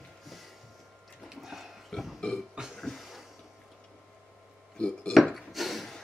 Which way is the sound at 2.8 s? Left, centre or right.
Centre.